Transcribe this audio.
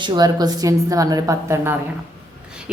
Sure questions എന്ന് പറഞ്ഞൊരു 10 എണ്ണം അറിയണം.